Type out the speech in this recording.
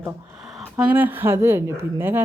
കേട്ടോ. അങ്ങനെ അത് കഴിഞ്ഞു. പിന്നെ.